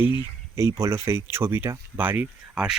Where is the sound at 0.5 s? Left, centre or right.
Right.